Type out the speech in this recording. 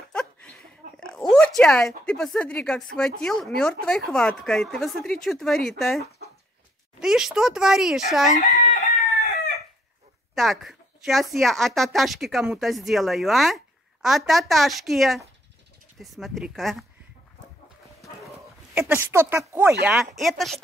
Уча, ты посмотри, как схватил мертвой хваткой. Ты посмотри, что творит, а. Ты что творишь, а? Так, сейчас я ататашки кому-то сделаю, а? Ататашки. Ты смотри-ка. Это что такое, а? Это что?